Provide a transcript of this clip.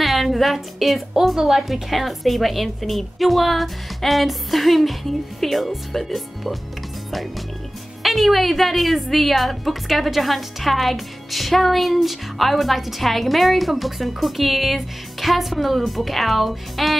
And that is All the Light We Cannot See by Anthony Doerr. And so many feels for this book. So many. Anyway, that is the Book Scavenger Hunt tag challenge. I would like to tag Mary from Books and Cookies, Kaz from The Little Book Owl, and